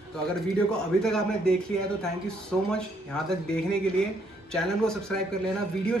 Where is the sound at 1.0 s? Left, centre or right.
Centre.